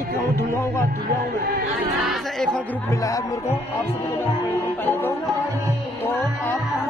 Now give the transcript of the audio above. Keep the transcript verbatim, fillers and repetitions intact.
धुलगांव का धुलगांव में ऐसे एक और ग्रुप मिला है मेरे को। आप सभी को मेरा प्रणाम पहले तो। तो आप कहाँ?